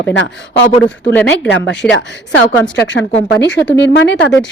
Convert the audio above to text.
হবে না। অবরোধ তুলে নেয় গ্রামবাসীরা। সাউ কনস্ট্রাকশন কোম্পানি সেতু নির্মাণে তাদের